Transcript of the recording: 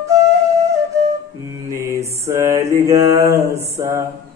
नी सा रि गा सा।